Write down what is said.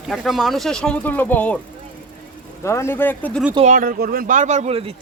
একটা মানুষের সমতুল্য বহর। যারা নেবেন একটু দ্রুত অর্ডার করবেন, বারবার বলে দিচ্ছি।